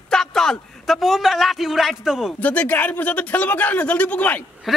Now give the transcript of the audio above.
चल तो मुंह में लाठी उड़ाइट देबो। जते गाड़ी पर जते ठेलबो कर ना जल्दी पुकवाई।